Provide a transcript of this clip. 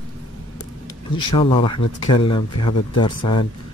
إن شاء الله راح نتكلم في هذا الدرس عن.